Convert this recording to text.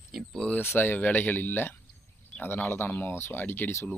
இப்போ விவசாய வேலைகள் இல்லை. அதனால தான் நம்ம அடிக்கடி சொல்லுவோம்.